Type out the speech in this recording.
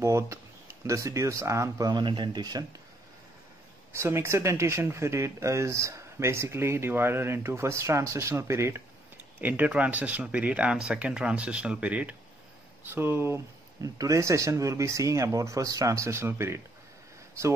Both deciduous and permanent dentition. So mixed dentition period is basically divided into first transitional period, intertransitional period and second transitional period. So in today's session we will be seeing about first transitional period. So